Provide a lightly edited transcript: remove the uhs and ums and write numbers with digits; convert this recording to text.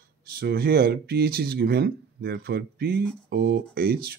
So here pH is given, therefore pOH.